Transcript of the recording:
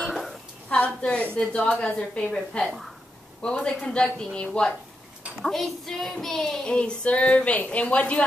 Have the dog as their favorite pet? What was I conducting? A what? A survey. A survey. And what do you